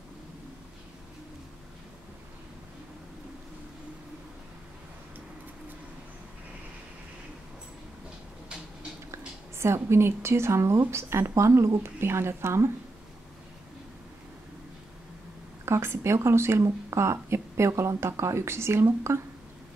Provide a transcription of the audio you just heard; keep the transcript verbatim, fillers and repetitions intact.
So we need two thumb loops and one loop behind the thumb. Kaksi peukalosilmukkaa ja peukalon takaa yksi silmukka.